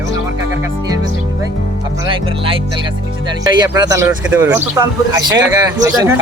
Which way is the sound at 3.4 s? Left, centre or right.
Centre.